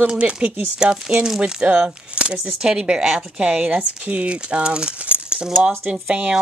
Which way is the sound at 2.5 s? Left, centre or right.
Centre.